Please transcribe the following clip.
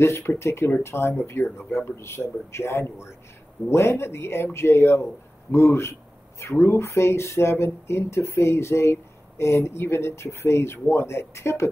This particular time of year, November, December, January, when the MJO moves through phase 7 into phase 8 and even into phase 1, that